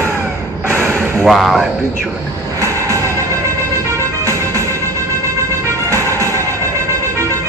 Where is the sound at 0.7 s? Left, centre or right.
Right.